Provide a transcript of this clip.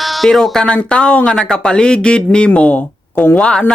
Pero kanang tao nga nakapaligid nimo, kung wa na.